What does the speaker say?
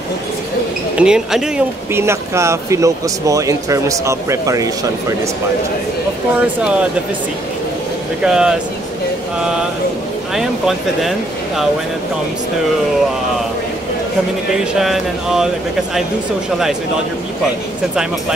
Ano yung pinaka-finocus mo in terms of preparation for this pageant? Of course, the physique, because I am confident when it comes to communication and all, because I do socialize with other people since I'm a flight.